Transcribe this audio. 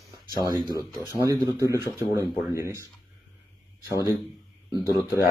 সামাজিক দূরত্ব, সামাজিক দূরত্ব হইল সবচেয়ে বড় ইম্পর্টেন্ট জিনিস। সামাজিক দূরত্বরে।